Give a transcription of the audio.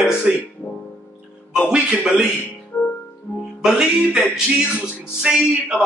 To see. But we can believe. Believe that Jesus was conceived of the